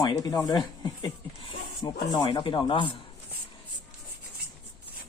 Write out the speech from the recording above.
อยเด้อพี่น้องเด้อ งบมันหน่อยเนาะพี่น้องเนาะ